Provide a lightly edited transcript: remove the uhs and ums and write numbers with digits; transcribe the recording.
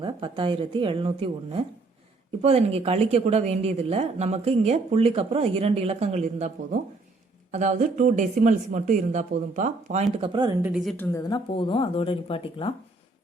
10,701. இப்போ அதை நீங்கள் கழிக்க கூட வேண்டியதில்லை. நமக்கு இங்கே புள்ளிக்கு அப்புறம் 2 இலக்கங்கள் இருந்தால் போதும். அதாவது 2 டெசிமல்ஸ் மட்டும் இருந்தால் போதும்ப்பா. பாயிண்ட்டுக்கு அப்புறம் 2 டிஜிட் இருந்ததுன்னா போதும், அதோட நிப்பாட்டிக்கலாம்.